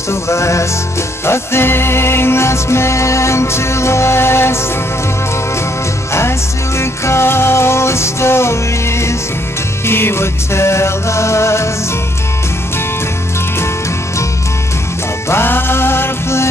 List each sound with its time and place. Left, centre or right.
0.1 s music: left
6.8 s music: left
15.2 s music: left